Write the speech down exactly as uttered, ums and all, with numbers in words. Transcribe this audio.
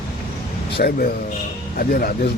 સાહેબ, આજે રાજેશ.